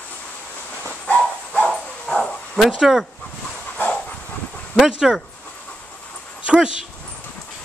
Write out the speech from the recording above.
Minster! Minster! Squish!